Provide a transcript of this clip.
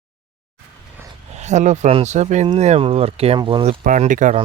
Hello friends, അപ്പോൾ ഇന്ന് നമ്മൾ വർക്ക് ചെയ്യാൻ പോകുന്നത് പാണ്ടിക്കാടാണ്.